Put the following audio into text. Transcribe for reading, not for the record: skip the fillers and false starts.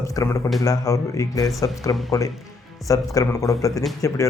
Subscribe ಮಾಡ್ಕೊಂಡಿಲ್ಲ, ಅವರು ಈಗಲೇ ಸಬ್ಸ್ಕ್ರೈಬ್ ಮಾಡ್ಕೊಳ್ಳಿ. ಸಬ್ಸ್ಕ್ರೈಬ್ ಮಾಡ್ಕೊಳ್ಳೋ ಪ್ರತಿನಿತ್ಯ ವಿಡಿಯೋ.